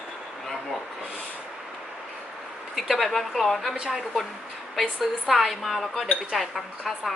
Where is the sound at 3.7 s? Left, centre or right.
Centre.